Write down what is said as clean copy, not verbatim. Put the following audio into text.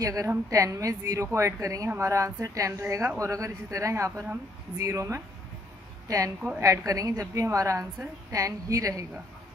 अगर हम 10 में 0 को ऐड करेंगे हमारा आंसर 10 रहेगा, और अगर इसी तरह यहाँ पर हम 0 में 10 को ऐड करेंगे जब भी हमारा आंसर 10 ही रहेगा।